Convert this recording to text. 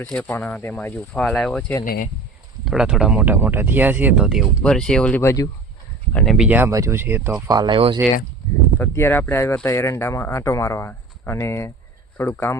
છે, પણ તેમાં હજુ ફાલ આવ્યો છે ને થોડા થોડા મોટા મોટા થયા છે. તો તે ઉપર છે ઓલી બાજુ અને બીજા આ બાજુ છે, તો ફાલ આવ્યો છે. તો અત્યારે આપણે આવ્યા હતા એરંડામાં આંટો મારવા અને થોડું કામ.